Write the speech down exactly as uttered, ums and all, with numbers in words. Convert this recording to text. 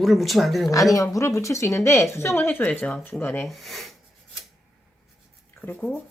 물을 묻히면 안 되는 거예요? 아니요, 물을 묻힐 수 있는데 수정을 해줘야죠, 중간에. 그리고.